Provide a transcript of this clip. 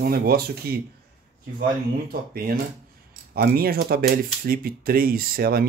É um negócio que vale muito a pena. A minha JBL Flip 3, ela me